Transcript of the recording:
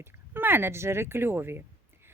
Менеджери кльові.